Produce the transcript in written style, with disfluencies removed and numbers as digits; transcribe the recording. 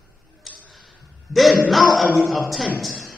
Then now I will attempt.